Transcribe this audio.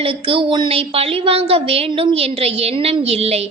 உன்னை பழிவாங்க வேண்டும் என்ற எண்ணம் இல்லை.